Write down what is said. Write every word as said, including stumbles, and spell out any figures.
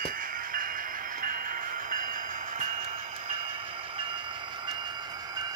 (no speech)